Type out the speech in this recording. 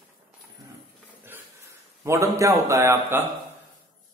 Modem क्या होता है आपका?